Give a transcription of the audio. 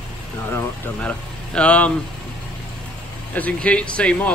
No, it doesn't matter. As you can see, my